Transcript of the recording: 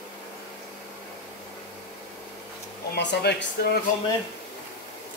Och massa växter har det kommit.